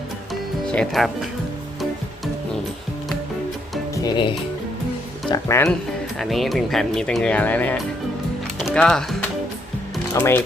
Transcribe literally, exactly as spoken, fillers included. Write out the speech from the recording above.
เช็ดครับ นี่ โอเค จากนั้นอันนี้หนึ่งแผ่นมีแต่เหงื่อแล้วนะฮะ ผมก็ เอามาอีก